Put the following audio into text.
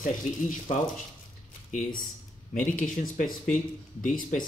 Actually, each pouch is medication specific, day specific.